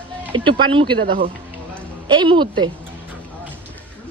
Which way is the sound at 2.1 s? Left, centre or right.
Centre.